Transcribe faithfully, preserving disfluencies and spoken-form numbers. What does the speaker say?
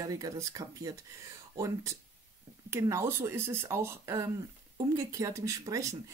Das kapiert. Und genauso ist es auch ähm, umgekehrt im Sprechen.